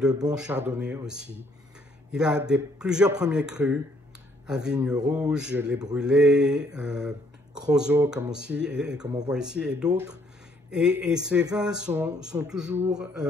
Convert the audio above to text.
De bons chardonnays aussi. Il a plusieurs premiers crus, à Vigne Rouge, les Brûlés, Creusot, comme on voit ici, et d'autres. Et ces vins sont toujours